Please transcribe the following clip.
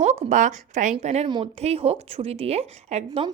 হোক বা ফ্রাইং প্যানের মধ্যেই হোক, ছুরি দিয়ে একদম।